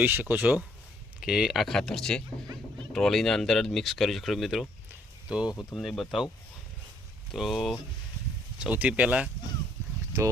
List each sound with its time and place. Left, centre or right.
0.0 s speech: right
1.2 s speech: centre
1.6 s speech: centre
5.3 s speech: centre
5.7 s speech: centre
7.3 s speech: centre
8.7 s speech: right